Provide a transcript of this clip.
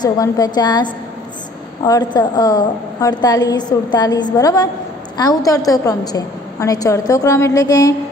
49, 48, 47, બરાબર? આ ઉતરતો ક્રમ છે. અને ચડતો ક્રમ એટલે કે